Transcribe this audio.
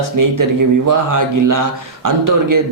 ಸ್ನೇಹಿತರಿಗೆ ವಿವಾಹ ಆಗಿಲ್ಲ ಅಂಥವ್ರಿಗೆ.